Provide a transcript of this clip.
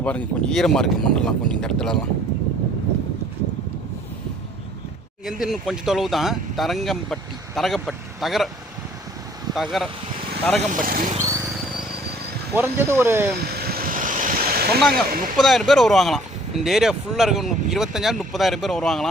பாருங்கள், கொஞ்சம் ஈரமாக இருக்குது மண்ணெல்லாம் கொஞ்சம் இந்த இடத்துலலாம். இங்கேருந்து இன்னும் கொஞ்சம் தொலைவு தான் தரகம்பட்டி. குறைஞ்சது ஒரு சொன்னாங்க 30,000 பேர் வருவாங்களாம். இந்த ஏரியா ஃபுல்லாக இருக்க 25,000 30,000 பேர் வருவாங்களாம்.